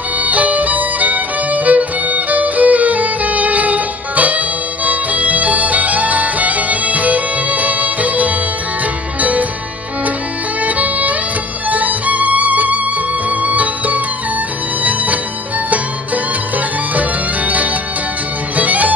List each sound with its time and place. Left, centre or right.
0.2 s violin: right
4.8 s music: right
10.6 s music: right
18.6 s music: right